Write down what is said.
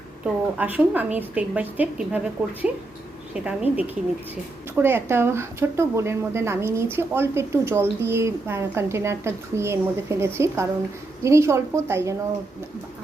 তো আসুন, আমি step by step কীভাবে করছি সেটা আমি দেখিয়ে নিচ্ছি। করে একটা ছোট্ট বোলের মধ্যে নামিয়ে নিয়েছি। অল্প একটু জল দিয়ে কন্টেনারটা ধুয়ে এর মধ্যে ফেলেছি, কারণ জিনিস অল্প, তাই যেন।